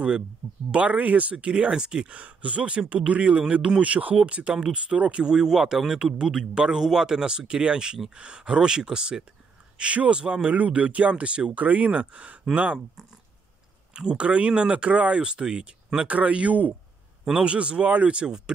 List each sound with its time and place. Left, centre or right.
0.7 s speech: right; by 2.0 s centre
2.0 s speech: right
3.8 s speech: right
5.2 s speech: centre
9.8 s speech: right
13.9 s speech: right
16.1 s speech: right
17.4 s speech: right